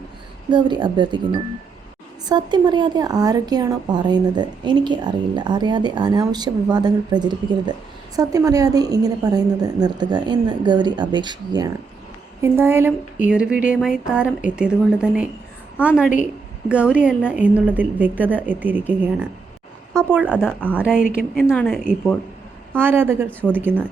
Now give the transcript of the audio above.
ഗൗരി അഭ്യർത്ഥിക്കുന്നു. സത്യമറിയാതെ ആരൊക്കെയാണോ പറയുന്നത് എനിക്ക് അറിയില്ല. അറിയാതെ അനാവശ്യ വിവാദങ്ങൾ പ്രചരിപ്പിക്കരുത്. സത്യമറിയാതെ ഇങ്ങനെ പറയുന്നത് നിർത്തുക എന്ന് ഗൗരി അപേക്ഷിക്കുകയാണ്. എന്തായാലും ഈ ഒരു വീഡിയോയുമായി താരം എത്തിയത് കൊണ്ട് തന്നെ ആ നടി ഗൗരിയല്ല എന്നുള്ളതിൽ വ്യക്തത എത്തിയിരിക്കുകയാണ്. അപ്പോൾ അത് ആരായിരിക്കും എന്നാണ് ഇപ്പോൾ ആരാധകർ ചോദിക്കുന്ന.